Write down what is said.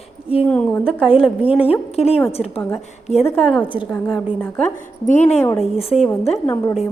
இவங்க வந்து கையில் வீணையும் கிளியும் வச்சுருப்பாங்க. எதுக்காக வச்சுருக்காங்க அப்படின்னாக்கா, வீணையோட இசை வந்து நம்மளுடைய